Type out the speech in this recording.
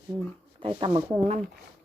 ใส่ตำบักหุ่งนำ